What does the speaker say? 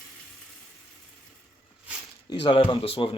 I zalewam dosłownie.